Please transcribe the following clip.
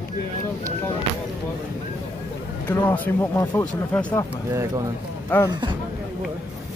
Going to ask him what my thoughts on the first half were. Yeah, go on then.